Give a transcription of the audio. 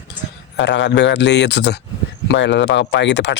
रागात बिगात लय येत होतं. बैलाचा बघा पाय किती फाटला.